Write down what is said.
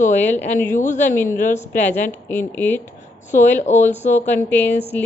Soil and use the minerals present in it. Soil also contains